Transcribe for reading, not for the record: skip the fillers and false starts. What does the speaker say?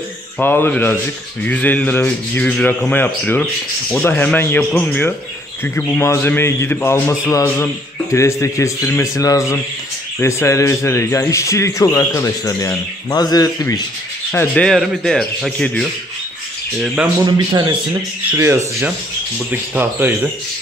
Pahalı birazcık. 150 lira gibi bir rakama yaptırıyorum. O da hemen yapılmıyor. Çünkü bu malzemeyi gidip alması lazım. Presle kestirmesi lazım. Vesaire vesaire. Yani işçilik çok arkadaşlar yani. Mazeretli bir iş. Ha, değer mi? Değer. Hak ediyor. Ben bunun bir tanesini şuraya asacağım. Buradaki tahtaydı.